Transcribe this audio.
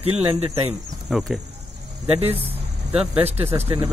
Skill and time. Okay. That is the best sustainable.